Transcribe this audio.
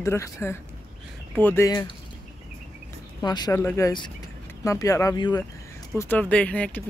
दरख्त हैं, पौधे हैं। माशाल्लाह गाइस, कितना प्यारा व्यू है। उस तरफ देख रहे हैं कितने।